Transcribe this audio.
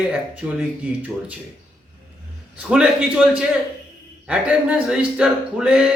Actually কি চলছে, স্কুলে কি চলছে, অ্যাটেন্ডেন্স রেজিস্টার খুলে।